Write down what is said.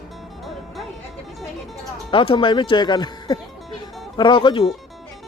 ไม่อาจจะไม่เคยเห็นกันหรอก เอาทำไมไม่เจอกัน เราก็อยู่